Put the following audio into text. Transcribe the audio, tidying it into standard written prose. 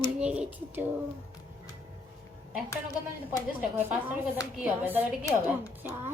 ভুলে গেছি তো। একটা নৌকার দাম যদি 50 টাকা হয়, পাঁচটা নৌকার দাম কি হবে? তাহলে এটা কি হবে? 50।